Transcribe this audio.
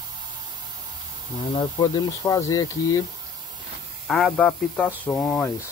Mas nós podemos fazer aqui adaptações.